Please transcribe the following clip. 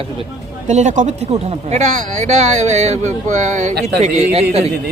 আসবে। তাহলে এটা কবে থেকে উঠান আপনারা? এটা ঈদ থেকে, 1 তারিখ।